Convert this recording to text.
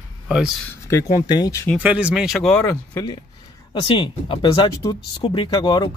Mas fiquei contente. Infelizmente agora, assim, apesar de tudo, descobri que agora o